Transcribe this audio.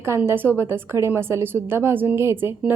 कांद्यासोबतच खडे मसालेसुद्धा भाजून घ्यायचे.